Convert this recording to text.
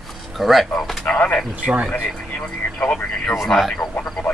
Correct. Of non-entities. It's science. You look at your television show, and I think are wonderful.